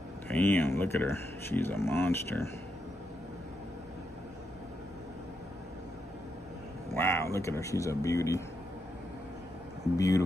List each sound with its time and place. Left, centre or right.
0.3 s speech: centre
6.9 s speech: centre
9.9 s speech: centre